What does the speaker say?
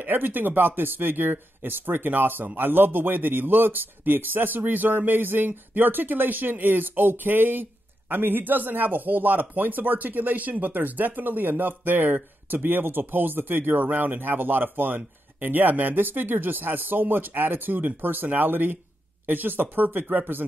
Everything about this figure is freaking awesome. I love the way that he looks. The accessories are amazing. The articulation is okay. I mean, he doesn't have a whole lot of points of articulation, but there's definitely enough there to be able to pose the figure around and have a lot of fun. And yeah, man, this figure just has so much attitude and personality. It's just a perfect representation.